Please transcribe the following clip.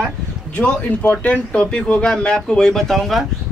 जो important topic होगा मैं आपको वही बताऊंगा।